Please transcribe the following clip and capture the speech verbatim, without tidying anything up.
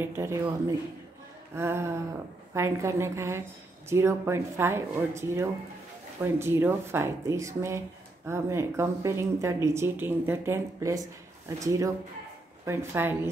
Letter है वो हमें फाइंड करने का है, zero point five और zero point zero five. तो इसमें हमें comparing the digit in the tenth place zero point five.